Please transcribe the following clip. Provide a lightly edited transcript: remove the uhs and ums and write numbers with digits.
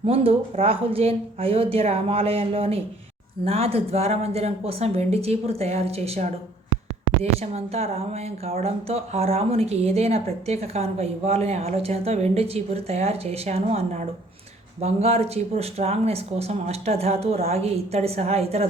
ముందు రాహుల్ జైన్ అయోధ్య రామాలయంలోని నాథ్ ద్వారమందిరం కోసం వెండి చీపురు తయారు చేశాడు. దేశమంతా రామమయం కావడంతో ఆ రామునికి ఏదైనా ప్రత్యేక కానుక ఇవ్వాలనే ఆలోచనతో వెండి చీపురు తయారు చేశాను అన్నాడు. బంగారు చీపురు స్ట్రాంగ్నెస్ కోసం అష్టధాతు, రాగి, ఇత్తడి సహా ఇతర.